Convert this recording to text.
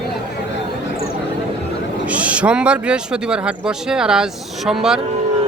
সোমবার বৃহস্পতিবার হাট বসে, আর আজ সোমবার।